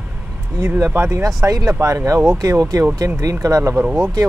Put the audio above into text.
இதில் பார்த்தீங்கன்னா சைடில் பாருங்கள், ஓகே ஓகே ஓகேன்னு க்ரீன் கலரில் வரும். ஓகே.